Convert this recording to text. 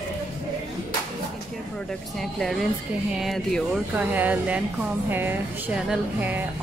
Skin care products हैं, clearance के हैं, डियोर का है, लैनकॉम है, शैनल है।